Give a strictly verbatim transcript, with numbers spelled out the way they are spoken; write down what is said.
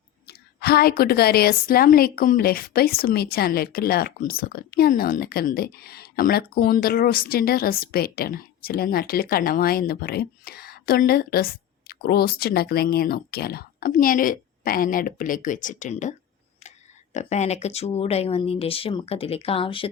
Hi കൂട്ടുകാരെ, അസ്സലാമു അലൈക്കും. ലൈഫ് ബൈ സുമി ചാനലിലേക്ക് എല്ലാവർക്കും സുഖം. ഞാൻ ഇന്ന് വന്നിരിക്കുന്നത് നമ്മളെ കൂന്തൽ റോസ്റ്റിന്റെ റെസിപ്പി ആയിട്ടാണ്. ചില നാട്ടിൽ കണവ എന്ന് പറയും. അതുകൊണ്ട് റെസ് റോസ്റ്റ് ഉണ്ടാക്കുന്നത് എങ്ങനെയെന്ന് നോക്കിയാലോ. അപ്പം ഞാനൊരു പാൻ അടുപ്പിലേക്ക് വെച്ചിട്ടുണ്ട്. അപ്പോൾ പാനൊക്കെ ചൂടായി വന്നതിന് ശേഷം നമുക്കതിലേക്ക് ആവശ്യ